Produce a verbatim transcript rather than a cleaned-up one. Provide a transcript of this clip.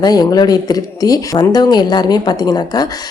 தான் எங்களுடைய திருப்தி. வந்தவங்க எல்லாருமே பார்த்தீங்கன்னாக்கா.